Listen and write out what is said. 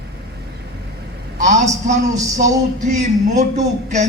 આસ્થાનું સૌથી મોટું કેન્દ્ર.